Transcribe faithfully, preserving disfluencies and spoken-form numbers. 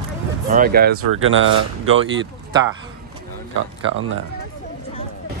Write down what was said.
All right, guys, we're gonna go eat ta. Ka- Kaon na.